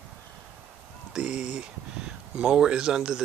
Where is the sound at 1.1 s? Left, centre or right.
Centre.